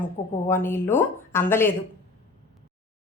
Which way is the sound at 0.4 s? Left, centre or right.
Centre.